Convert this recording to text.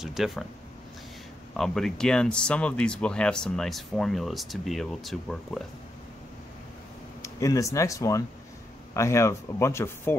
Are different. But again, some of these will have some nice formulas to be able to work with. In this next one, I have a bunch of